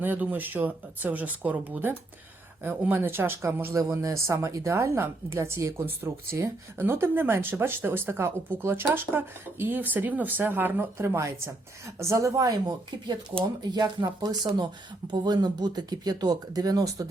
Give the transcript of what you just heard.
Ну, я думаю, що це вже скоро буде. У мене чашка, можливо, не сама ідеальна для цієї конструкції, але тим не менше, бачите, ось така опукла чашка, і все рівно все гарно тримається. Заливаємо кип'ятком, як написано, повинен бути кип'яток.